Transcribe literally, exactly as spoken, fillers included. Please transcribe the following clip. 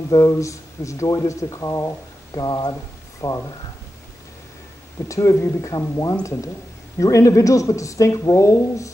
Those whose joy it is to call God Father. The two of you become one today. You're individuals with distinct roles.